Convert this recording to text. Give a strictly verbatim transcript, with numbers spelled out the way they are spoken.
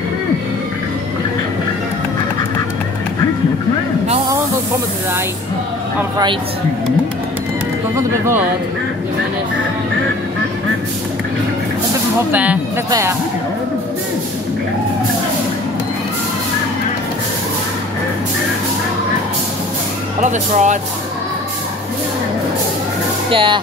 I, I want to promise today, I'm afraid. I'm a bit bored, to be honest. There's a bit of there. There's there. I love this ride. Yeah.